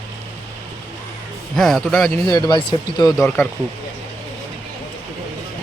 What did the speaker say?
হ্যাঁ, এত টাকা জিনিসের এটা ভাই সেফটি তো দরকার খুব।